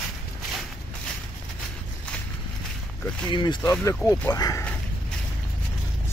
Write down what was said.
Какие места для копа?